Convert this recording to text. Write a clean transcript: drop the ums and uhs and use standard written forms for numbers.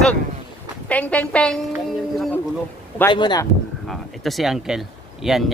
Peng, peng, peng! Bye muna. Ito si Uncle. Yan.